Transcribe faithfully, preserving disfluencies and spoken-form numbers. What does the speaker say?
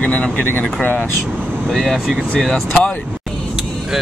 Gonna end up getting in a crash. But yeah, if you can see it, that's tight.